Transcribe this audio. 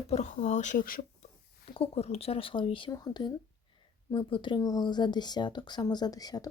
Порахувала, що якщо б кукурудза росла 8 годин, ми б отримували за десяток, саме за десяток.